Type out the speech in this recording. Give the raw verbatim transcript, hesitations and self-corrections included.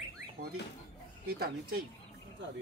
Kori kita ni chei.